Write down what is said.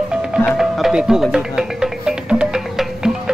Hah? HP ko bali, ha.